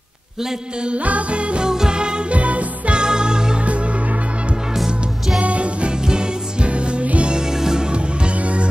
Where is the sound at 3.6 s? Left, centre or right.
Right.